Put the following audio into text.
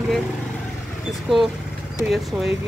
इसको, तो ये सोएगी।